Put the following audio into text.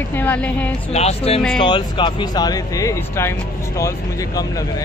देखने वाले हैं last time stalls काफ़ी सारे थे, इस टाइम स्टॉल्स मुझे कम लग रहे हैं।